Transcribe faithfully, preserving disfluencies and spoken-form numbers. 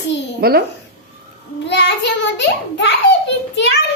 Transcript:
বলো। গ্লাসের মধ্যে ঢালে দিচ্ছি।